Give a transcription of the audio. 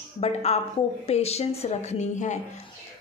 But आपको patience रखनी है।